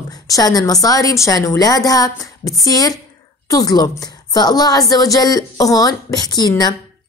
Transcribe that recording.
مشان المصاري، مشان أولادها، بتصير تظلم. فالله عز وجل هون بحكي لنا.